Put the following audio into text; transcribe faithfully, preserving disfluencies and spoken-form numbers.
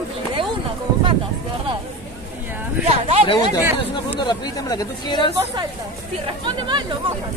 De una, como patas, de verdad. Ya, ya, dale. Pregunta, es una pregunta rapidita, la que tú quieras. En voz alta. Si responde mal, lo mojas.